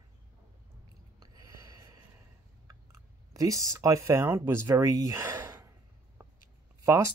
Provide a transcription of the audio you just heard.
This I found was very fast.